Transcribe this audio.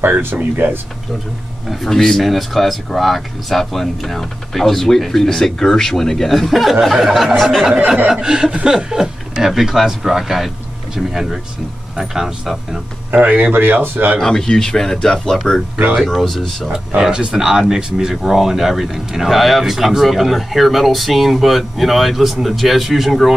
Inspired some of you guys. Don't you? For me, man, it's classic rock, Zeppelin, you know. I was waiting for you to say Gershwin again. Yeah, big classic rock guy, Jimi Hendrix and that kind of stuff, you know. All right, anybody else? I'm a huge fan of Def Leppard, Guns N' Roses. So yeah, it's just an odd mix of music. We're all into everything, you know. Yeah, I obviously grew up in the hair metal scene, but, you know, I listened to jazz fusion growing